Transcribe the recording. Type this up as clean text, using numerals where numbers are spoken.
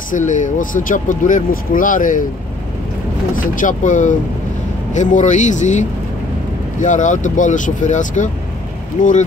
O să înceapă dureri musculare, o să înceapă hemoroizii, iar altă boală șoferească. Nu râd.